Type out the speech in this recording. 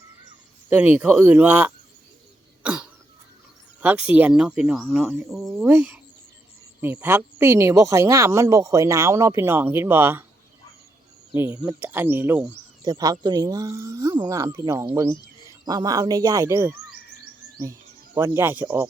ตัวนี้เขาเอิ้นว่า ผักเสี้ยนเนาะพี่น้องเนาะ นี่ โอ้ย นี่ผักปีนี้บ่ค่อยงาม มันบ่ค่อยหนาวเนาะพี่น้อง เห็นบ่ นี่มันอันนี้ลง แต่ผักตัวนี้งามงามพี่น้องเบิ่ง มา มาเอาในยายเด้อ นี่ ก่อนยายสิออก